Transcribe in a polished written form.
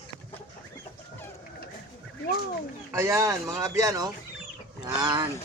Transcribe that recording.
Wow. Ayan, mga abyan, oh. Yan.